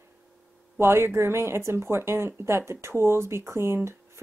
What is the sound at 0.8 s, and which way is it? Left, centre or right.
Speech, right.